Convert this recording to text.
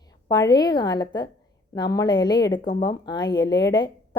പഴയ കാലത്ത് നമ്മൾ ഇലയെടുക്കുമ്പം ആ ഇലയുടെ.